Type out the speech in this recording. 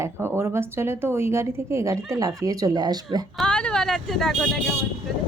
দেখো ওর বাস চলে তো ওই গাড়ি থেকে এই গাড়িতে লাফিয়ে চলে আসবে। আর বানাচ্ছে দেখো না কেমন করে।